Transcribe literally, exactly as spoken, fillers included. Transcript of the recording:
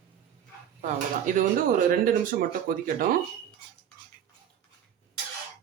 இப்போ அவ்வளோதான். இது வந்து ஒரு ரெண்டு நிமிஷம் மட்டும் கொதிக்கட்டும்.